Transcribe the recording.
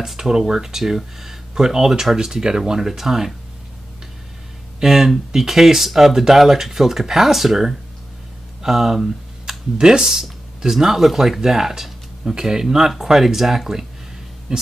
That's total work to put all the charges together one at a time. In the case of the dielectric filled capacitor, this does not look like that, okay, not quite exactly.